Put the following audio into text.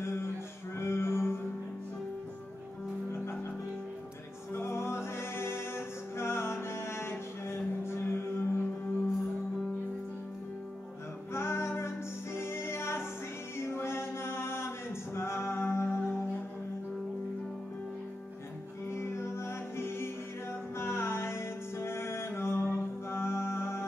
Truth that exposes connection to the vibrancy I see when I'm inspired and feel the heat of my eternal fire.